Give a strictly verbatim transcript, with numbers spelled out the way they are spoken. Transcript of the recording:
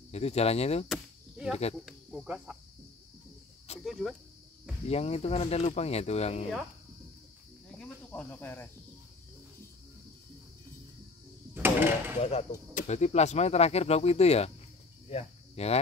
Itu jalannya itu? Iya. Dekat. Gugas. Itu juga. Yang itu kan ada lubangnya tuh yang. Iya. Ini metu kono peres. Dua satu. Berarti plasma terakhir blok itu ya? Iya. Ya kan?